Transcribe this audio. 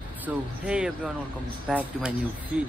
So hey everyone, welcome back to my new video.